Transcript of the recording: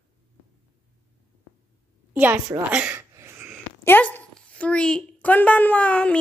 Yeah, I forgot. It has three. Konbanwa.